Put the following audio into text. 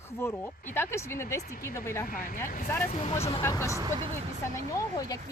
Хвороб, і також він іде стійкий до вилягання. І зараз ми можемо також подивитися на нього, як